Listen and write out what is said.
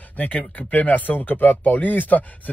Tem premiação do Campeonato Paulista, você